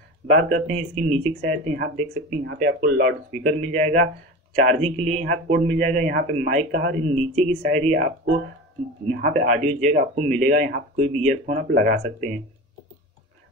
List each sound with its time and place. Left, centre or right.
0.3 s speech: right